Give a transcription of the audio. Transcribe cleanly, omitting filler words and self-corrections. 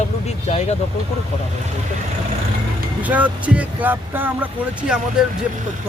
পিডব্লিউডির জায়গা দখল করে করা হয়েছে। বিষয় হচ্ছে, ক্লাবটা আমরা করেছি আমাদের যে